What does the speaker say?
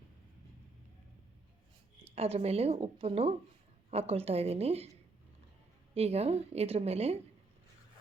ಅದ್ರ ಮೇಲೆ ಉಪ್ಪನ್ನು ಹಾಕ್ಕೊಳ್ತಾ ಇದ್ದೀನಿ. ಈಗ ಇದ್ರ ಮೇಲೆ.